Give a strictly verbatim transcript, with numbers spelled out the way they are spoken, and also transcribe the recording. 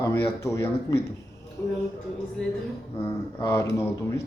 Ameliyatta uyanık mıydın? Uyanıktım, izledim. Ha, ağrın oldu mu hiç?